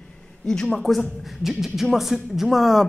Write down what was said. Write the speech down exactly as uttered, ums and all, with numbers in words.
E de uma coisa, de, de, de uma, de uma.